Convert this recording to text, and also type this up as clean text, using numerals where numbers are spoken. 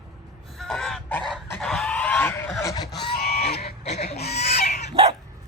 (no speech)